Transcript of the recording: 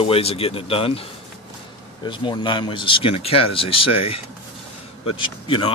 Ways of getting it done. There's more than 9 ways to skin a cat, as they say. But, you know,